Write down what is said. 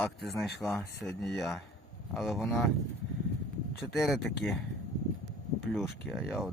Акти знайшла сьогодні я. Але вона чотири такі плюшки, а я.